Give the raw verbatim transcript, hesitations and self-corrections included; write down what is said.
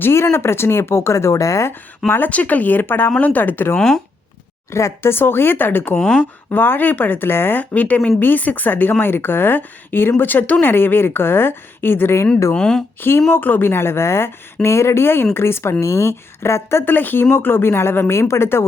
ஜீரண பிரச்சனையை போக்குறதோட மலச்சிக்கல் ஏற்படாமலும் தடுத்துரும். ரத்த சோகையை தடுக்கும். வாழைப்பழத்தில் vitamin B six அதிகமாக இருக்குது. இரும்பு சத்தும் நிறையவே இருக்குது. இது ரெண்டும் ஹீமோக்ளோபின் அளவை நேரடியாக இன்க்ரீஸ் பண்ணி ரத்தத்தில் ஹீமோக்ளோபின் அளவை மேம்படுத்த.